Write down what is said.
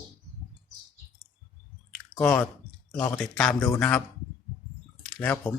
ก็ลองติดตามดูนะครับ แล้วผม